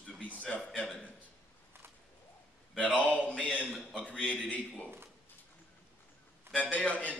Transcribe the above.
To be self-evident that all men are created equal, that they are